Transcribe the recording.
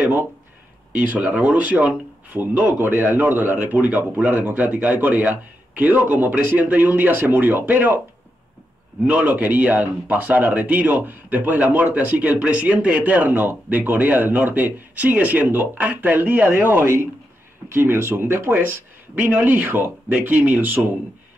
Hizo la revolución, fundó Corea del Norte, la República Popular Democrática de Corea, quedó como presidente y un día se murió. Pero no lo querían pasar a retiro después de la muerte, así que el presidente eterno de Corea del Norte sigue siendo hasta el día de hoy Kim Il-sung. Después vino el hijo de Kim Il-sung.